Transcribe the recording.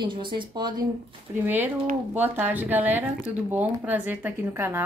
Gente, vocês podem... Primeiro, boa tarde, galera. Tudo bom? Prazer estar aqui no canal.